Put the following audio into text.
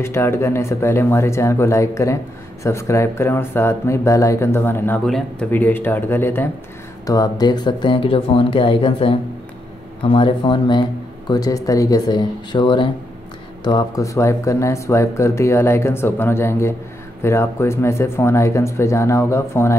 Start करने से पहले हमारे चैनल को लाइक करें, सब्सक्राइब करें और साथ में बेल आइकन दबाना ना भूलें। तो वीडियो स्टार्ट कर लेते हैं। तो आप देख सकते हैं कि जो फ़ोन के आइकन्स हैं हमारे फ़ोन में कुछ इस तरीके से शो हो रहे हैं। तो आपको स्वाइप करना है, स्वाइप करते ही all icons open हो जाएंगे। फिर आपको इसमें से फ़ोन आइकन्स पे जाना होगा। फ़ोन।